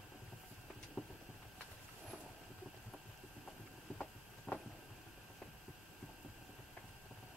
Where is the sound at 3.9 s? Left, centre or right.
Centre.